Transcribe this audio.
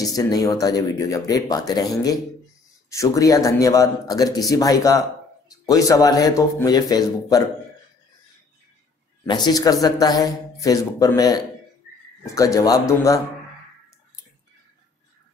जिससे नई और ताज़ा वीडियो की अपडेट पाते रहेंगे। शुक्रिया, धन्यवाद। अगर किसी भाई का कोई सवाल है तो मुझे फेसबुक पर मैसेज कर सकता है, फेसबुक पर मैं उसका जवाब दूंगा।